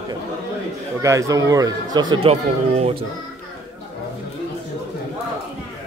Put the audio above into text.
So guys, don't worry, it's just a drop of water.